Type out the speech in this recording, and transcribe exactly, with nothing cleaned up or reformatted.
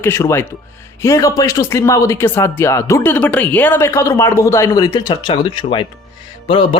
ಶುರುವಾಯಿತು. ಹೇಗಪ್ಪ ಇಷ್ಟು ಸ್ಲಿಮ್ ಆಗೋದಕ್ಕೆ ಸಾಧ್ಯ? ದುಡ್ಡಿದ್ ಬಿಟ್ರೆ ಏನು ಬೇಕಾದರೂ ಮಾಡಬಹುದಾ ಎನ್ನುವ ರೀತಿಯಲ್ಲಿ ಚರ್ಚೆ ಆಗೋದಕ್ಕೆ ಶುರುವಾಯಿತು. ಬರೋ.